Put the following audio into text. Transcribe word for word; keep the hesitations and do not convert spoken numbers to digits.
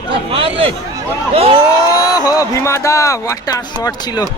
ও হো ভীমাদা, what a shot ছিল।